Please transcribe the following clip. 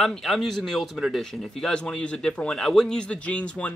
I'm using the Ultimate Edition. If you guys want to use a different one, I wouldn't use the jeans one.